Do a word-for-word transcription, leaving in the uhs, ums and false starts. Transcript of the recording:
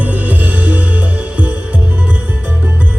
(no speech)